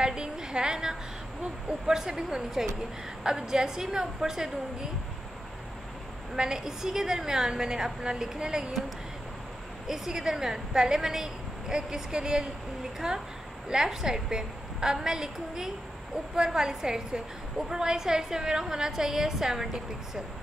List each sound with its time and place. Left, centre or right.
0.0 s a woman's voice: centre
6.3 s a woman's voice: centre
9.8 s a woman's voice: centre